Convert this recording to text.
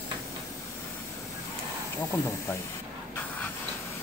조금 더 가까이.